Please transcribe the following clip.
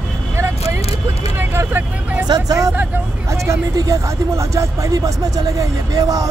मेरा कोई भी कुछ भी नहीं कर सकते। मैं असद साहब, हज कमेटी के खादिमुल हज्जाज पहली बस में चले गए। ये बेवा।